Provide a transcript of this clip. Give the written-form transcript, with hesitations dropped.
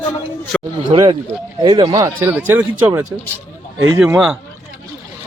ধরে আছি তো। এই রে মা, ছেড়ে দে, ছেড়ে, কিচ্ছু হবে না, ছেড়ে। এই যে মা।